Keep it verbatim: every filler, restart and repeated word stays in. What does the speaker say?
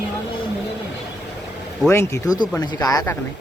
હું એમ કીધું તું પણ હજી આયા તા કે નહીં?